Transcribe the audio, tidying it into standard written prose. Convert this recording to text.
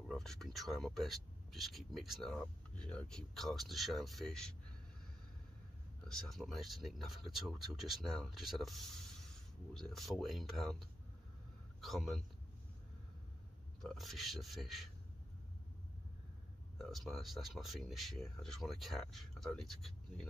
I've just been trying my best, just keep mixing it up, you know, keep casting to showing fish. So I've not managed to nick nothing at all till just now. Just had a, what was it, a 14 pound common, but a fish is a fish. That's my thing this year. I just want to catch. I don't need to, you